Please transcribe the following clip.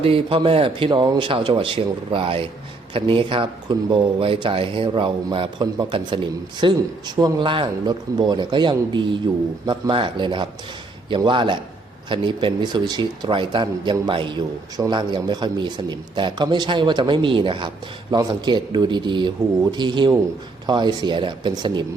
ดีพ่อแม่พี่น้องชาวจังหวัดเชียงรายคันนี้ครับคุณโบไว้ใจให้เรามาพ่นป้องกันสนิม ซึ่งช่วงล่างรถคุณโบเนี่ยก็ยังดีอยู่มาก ๆเลยนะครับ อย่างว่าแหละคันนี้เป็นมิตซูบิชิไตรตันยังใหม่อยู่ ช่วงล่างยังไม่ค่อยมีสนิม แต่ก็ไม่ใช่ว่าจะไม่มีนะครับ ลองสังเกตดูดีๆ หูที่หิ้วท่อไอเสียเนี่ยเป็นสนิม